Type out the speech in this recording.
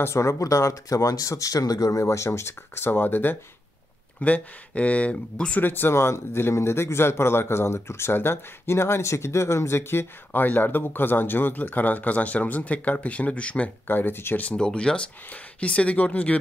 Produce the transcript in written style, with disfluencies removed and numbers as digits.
Sonra buradan artık yabancı satışlarını da görmeye başlamıştık kısa vadede. Ve bu süreç zaman diliminde de güzel paralar kazandık Turkcell'den. Yine aynı şekilde önümüzdeki aylarda bu kazançlarımızın tekrar peşine düşme gayreti içerisinde olacağız. Hissede gördüğünüz gibi.